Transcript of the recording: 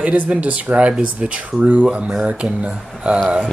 It has been described as the true American